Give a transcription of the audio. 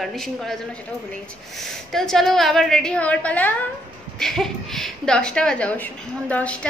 Garnishing করার জন্য, সেটাও ভুলে গেছি। তো চলো আবার রেডি হওয়ার পালা। 10টা বাজে অবশ্য, 10টা।